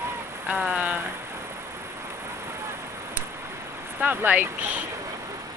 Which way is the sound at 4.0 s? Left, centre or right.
Right.